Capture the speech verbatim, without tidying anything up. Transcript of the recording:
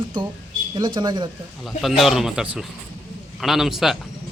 Health ಎಲ್ಲ ಚೆನ್ನಾಗಿರುತ್ತೆ. ಅಲ್ಲ, ತಂದೆಯವ್ರನ್ನ ಮಾತಾಡ್ಸೋಣ. ಅಣ್ಣ, ನಮಸ್ತೆ.